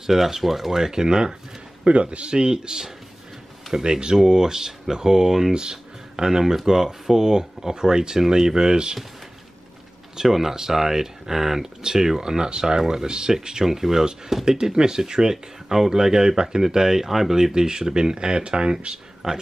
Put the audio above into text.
So that's what working that. We've got the seats, got the exhaust, the horns, and then we've got four operating levers, two on that side and two on that side. We've got the six chunky wheels. They did miss a trick, old Lego back in the day. I believe these should have been air tanks.